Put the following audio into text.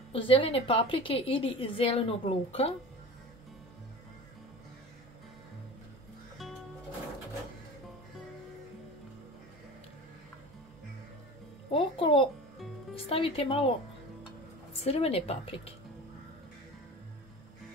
Zelene paprike ili zelenog luka. Okolo stavite malo crvene paprike.